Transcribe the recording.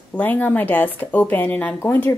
laying on my desk open, and I'm going through